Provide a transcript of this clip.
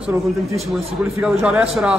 Sono contentissimo di essere qualificato già adesso, era